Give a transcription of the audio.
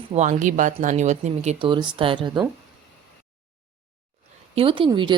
ವಾಂಗಿಬಾತ್ ನಾನು ಇವತ್ತು ನಿಮಗೆ ತೋರಿಸ್ತಾ ಇರೋದು. ಇವತ್ತಿನ ವಿಡಿಯೋ.